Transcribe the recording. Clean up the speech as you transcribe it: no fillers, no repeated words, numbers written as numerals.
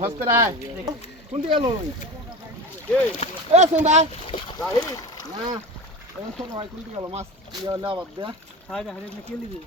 Hospital কোনটি গেল? এ সন্ধ্যা না, এখন ছোট ভাই কোনটি গেল? মাছ ইয়ে হলে আবার দে।